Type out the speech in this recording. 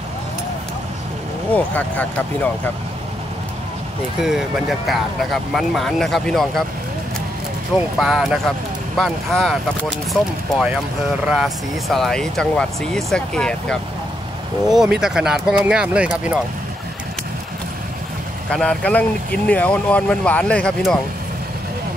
โอ้คักๆครับพี่น้องครับ นี่คือบรรยากาศนะครับ มันๆนะครับ พี่น้องครับ ลงปลานะครับ บ้านท่าตำบลส้มป่อยอำเภอราศีสไลยจังหวัดศรีสะเกษครับ โอ้มีแต่ขนาดพองามๆเลยครับพี่น้อง ขนาดกำลังกินเนื้ออ่อนๆหวานๆเลยครับพี่น้อง